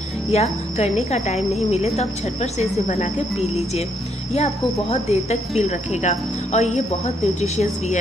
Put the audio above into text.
या करने का टाइम नहीं मिले तो आप झटपट से इसे बना के पी लीजिए। यह आपको बहुत देर तक फील रखेगा और ये बहुत न्यूट्रिशियस भी है।